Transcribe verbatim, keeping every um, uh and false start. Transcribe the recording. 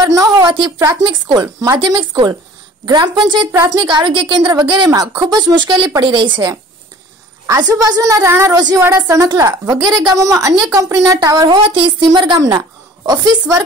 ન હોવાથી પ્રાથમિક સ્કૂલ, માધ્યમિક સ્કૂલ, ગ્રામ પંચાયત, પ્રાથમિક આરોગ્ય કેન્દ્ર વગેરેમાં ખૂબ જ મુશ્કેલી પડી રહી છે. આજુબાજુના રાણા, રોજીવાડા, સણખલા વગેરે ગામોમાં અન્ય કંપનીના ટાવર હોવાથી સીમર ગામના ઓફિસ વર્ક.